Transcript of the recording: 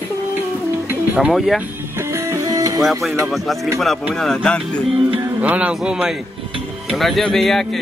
Pamoja. Kwa hapa ni Lava Classic, nipo na pamoja na Dante. Unaona ngoma hii? Unajua bei yake?